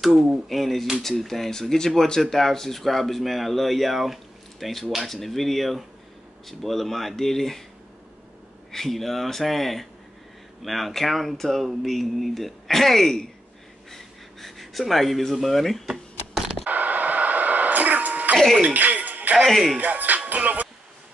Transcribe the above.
School and this YouTube thing. So get your boy to 1,000 subscribers, man. I love y'all. Thanks for watching the video. It's your boy Lamont did it. You know what I'm saying? My accountant told me you need to. Hey! Somebody give me some money. Hey! Hey!